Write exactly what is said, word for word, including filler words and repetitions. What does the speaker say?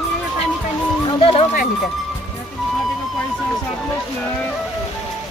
आउँदैन हौ पानी त।